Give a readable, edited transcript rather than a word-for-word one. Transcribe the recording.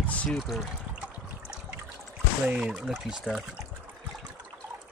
Super clay looky stuff.